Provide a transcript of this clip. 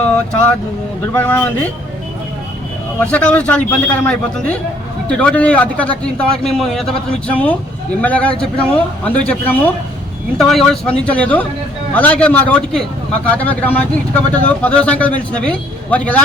చాలా దుర్భరమైన ఉంది. వర్షాకాలంలో చాలా ఇబ్బందికరం అయిపోతుంది. ఇటు రోడ్డుని అధికారులకు ఇంతవరకు మేము వినతిపత్రం ఇచ్చినాము, ఎమ్మెల్యే గారికి చెప్పినాము, అందరికీ చెప్పినాము, ఇంతవరకు ఎవరు స్పందించలేదు. అలాగే మా రోడ్డుకి, మా కాటమ గ్రామానికి ఇటుక బట్టలు 10వ సంఖ్యలో పిలిచినవి, వాటికి ఎలా